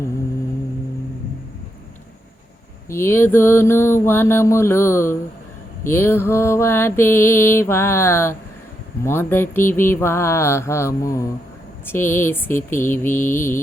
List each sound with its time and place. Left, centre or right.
2.9 s mantra: centre